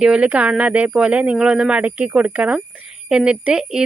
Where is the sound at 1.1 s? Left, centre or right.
Right.